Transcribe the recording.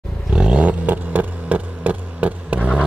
(no speech)